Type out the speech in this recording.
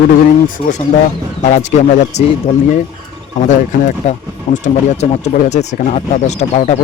Good evening, শুভ সন্ধ্যা। আর আজকে আমরা যাচ্ছি দল নিয়ে। আমাদের এখানে একটা অনুষ্ঠান বাড়ি আছে, মৎস্য বাড়ি আছে, সেখানে 8টা 10টা 12টা।